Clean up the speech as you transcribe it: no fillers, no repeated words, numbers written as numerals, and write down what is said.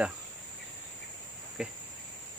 Ya. Okey.